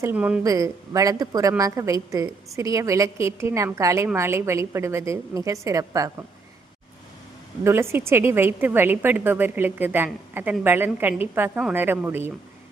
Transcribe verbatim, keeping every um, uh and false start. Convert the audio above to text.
முன்பு வலது புறமாக வைத்து சிறிய விளக்கேற்றி நாம் காலை மாலை வழிபடுவது மிக சிறப்பாகும். துளசி செடி வைத்து வழிபடுபவர்களுக்கு தான் அதன் பலன் கண்டிப்பாக உணர முடியும்.